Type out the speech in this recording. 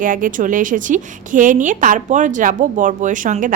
আগে চলে এসেছি, খেয়ে নিয়ে তারপর যাব বর বউয়ের সঙ্গে।